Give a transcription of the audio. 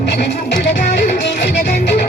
ముగ్గుల దారులు వేసిన దండు.